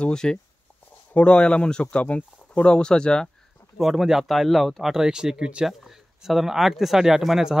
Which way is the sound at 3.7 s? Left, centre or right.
Centre.